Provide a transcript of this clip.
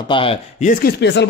है। ये इसकी स्पेशल।